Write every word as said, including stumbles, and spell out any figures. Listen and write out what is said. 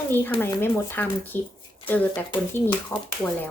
นี้ทำไมแม่มดทำคลิปเจอแต่คนที่มีครอบครัวแล้ว